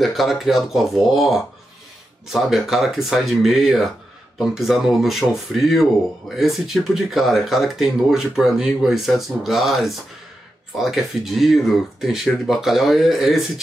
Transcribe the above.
É cara criado com a avó, sabe? É cara que sai de meia pra não pisar no chão frio. É esse tipo de cara. É cara que tem nojo de pôr a língua em certos lugares, fala que é fedido, que tem cheiro de bacalhau. É esse